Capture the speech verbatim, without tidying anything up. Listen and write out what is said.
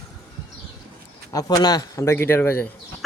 আপনা আমরা গিটার বাজাই।